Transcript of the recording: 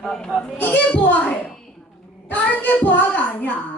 이게 보화예요. 다른 게 보화가 아니야.